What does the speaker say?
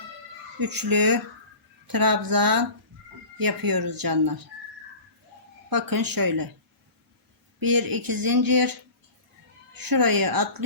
Üçlü trabzan yapıyoruz canlar. Bakın şöyle. 1 2 zincir. Şurayı atlıyoruz.